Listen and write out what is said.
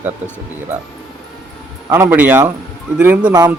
கர்த்தர் சொல்லுகிறார். ஆனபடியால் இதிலிருந்து நாம்